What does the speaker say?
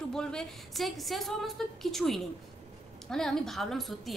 বলবে, সে সমস্ত কিছুই নেই। মানে আমি ভাবলাম সত্যি।